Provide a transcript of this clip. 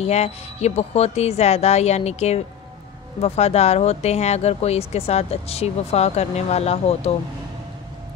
है। ये बहुत ही ज़्यादा यानी कि वफ़ादार होते हैं, अगर कोई इसके साथ अच्छी वफ़ा करने वाला हो तो।